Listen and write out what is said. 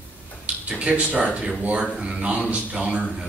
To kickstart the award, an anonymous donor